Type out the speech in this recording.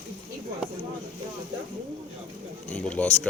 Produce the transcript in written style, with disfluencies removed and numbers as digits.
Будь ласка.